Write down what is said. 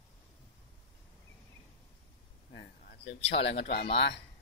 哎，这漂亮个转马。